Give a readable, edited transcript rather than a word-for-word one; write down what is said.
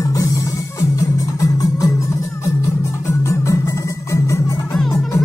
(no speech)